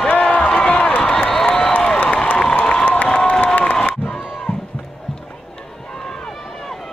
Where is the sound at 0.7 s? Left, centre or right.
Left.